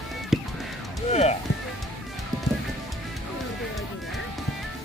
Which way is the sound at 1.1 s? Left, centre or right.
Left.